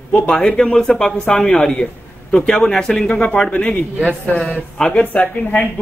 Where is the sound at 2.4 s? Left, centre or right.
Centre.